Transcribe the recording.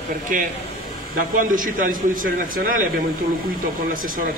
Perché da quando è uscita la disposizione nazionale abbiamo interloquito con l'assessorato.